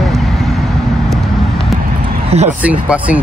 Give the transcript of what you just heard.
Passing, passing.